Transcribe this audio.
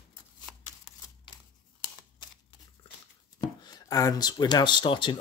And we're now starting